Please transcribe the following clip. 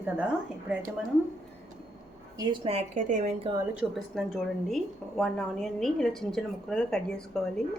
కదా, ఇప్పుడైతే మనం ఈ స్నాక్ అయితే ఏమేమి కావాలో చూపిస్తున్నాను చూడండి. 1 ఆనియన్ని ఇలా చిన్న చిన్న ముక్కలుగా కట్ చేసుకోవాలి.